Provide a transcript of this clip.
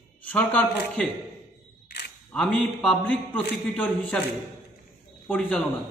সরকার পক্ষে আমি public prosecutor হিসাবে পরিচালনা।